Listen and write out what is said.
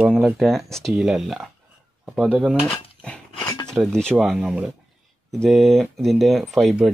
സംഭവങ്ങളൊക്കെ സ്റ്റീലല്ല. അപ്പോൾ അതൊക്കെ ഒന്ന് ശ്രദ്ധിച്ച് വാങ്ങുക നമ്മൾ. ഇതിന്റെ ഫൈബർ.